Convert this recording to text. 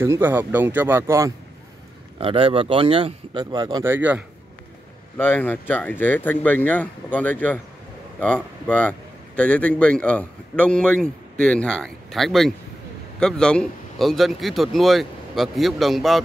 Trứng và hợp đồng cho bà con. Ở đây bà con nhé, đây bà con thấy chưa? Đây là trại dế Thanh Bình nhá, bà con thấy chưa? Đó, và trại dế Thanh Bình ở Đông Minh, Tiền Hải, Thái Bình. Cấp giống, hướng dẫn kỹ thuật nuôi và ký hợp đồng bao.